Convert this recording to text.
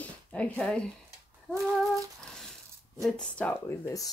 Okay, let's start with this.